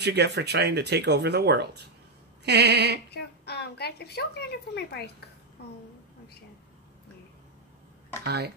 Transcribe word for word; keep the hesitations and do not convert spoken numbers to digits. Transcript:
You get for trying to take over the world. So, um, guys, I'm so excited for my bike. Oh, I'm sad. Yeah. Hi.